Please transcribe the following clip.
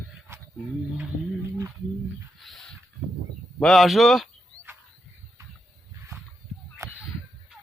ভাই আসো।